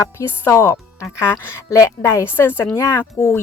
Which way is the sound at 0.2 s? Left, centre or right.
Left.